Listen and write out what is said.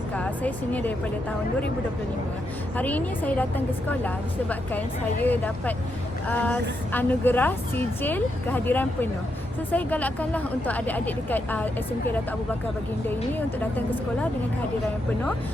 Saya senior daripada tahun 2025. Hari ini saya datang ke sekolah disebabkan saya dapat anugerah sijil kehadiran penuh. So saya galakkanlah untuk adik-adik dekat SMK Datuk Abu Bakar Baginda ini untuk datang ke sekolah dengan kehadiran yang penuh.